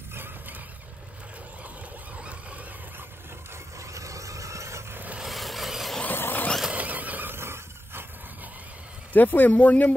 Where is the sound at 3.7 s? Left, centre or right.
Right.